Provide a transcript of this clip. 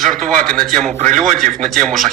Жартувати на тему прильотів, на тему.